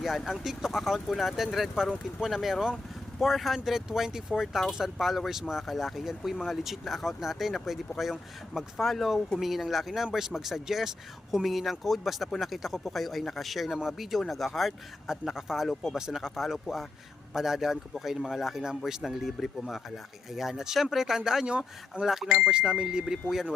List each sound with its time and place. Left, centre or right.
0.3 s speech: centre
22.4 s speech: centre